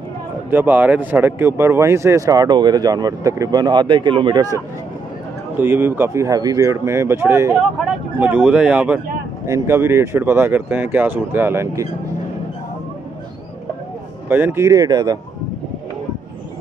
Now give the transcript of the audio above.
जब आ रहे थे सड़क के ऊपर, वहीं से स्टार्ट हो गए थे जानवर, तकरीबन आधे किलोमीटर से। तो ये भी काफ़ी हैवी वेट में बछड़े मौजूद है यहाँ पर। इनका भी रेट शेट पता करते हैं क्या सूरत हाल है इनकी। भाईजान, की रेट है? था।